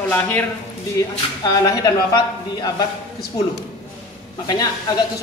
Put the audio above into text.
Lahir dan wafat di abad ke-10. Makanya agak.